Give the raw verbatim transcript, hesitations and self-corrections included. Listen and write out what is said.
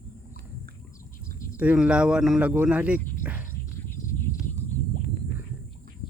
Ito yung lawa ng Laguna Lake.